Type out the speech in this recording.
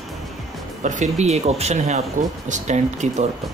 पर फिर भी एक ऑप्शन है आपको स्टैंड के तौर पर।